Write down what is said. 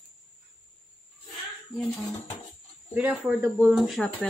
Yan oh. Very affordable lang siya.